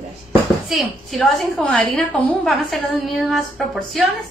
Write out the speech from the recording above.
Sí, si lo hacen con harina común van a ser las mismas proporciones.